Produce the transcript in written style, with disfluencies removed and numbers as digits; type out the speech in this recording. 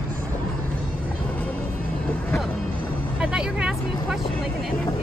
Oh, I thought you were gonna ask me a question like an interview.